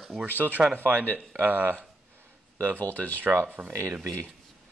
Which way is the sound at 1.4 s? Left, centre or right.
Right.